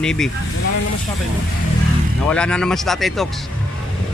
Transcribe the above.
Navy. Wala na naman sa tatay. Nawala na naman si Tatay Tox.